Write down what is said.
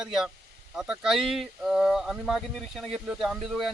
घ्या, आता काही आम्ही मागे निरीक्षण घेतले होते आंबेजोगाई.